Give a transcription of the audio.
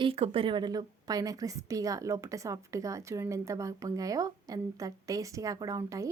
ఈ కొబ్బరి వడలు పైన క్రిస్పీగా, లోపల సాఫ్ట్గా చూడండి ఎంత బాగా పొంగాయో, ఎంత టేస్టీగా కూడా ఉంటాయి.